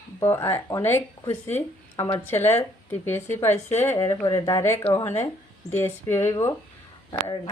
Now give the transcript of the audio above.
অনেক খুশি, আমার ছেলে টিপিএসসি পাইছে, এরপরে ডাইরেক্ট ওখানে ডিএসপি হইব। আর।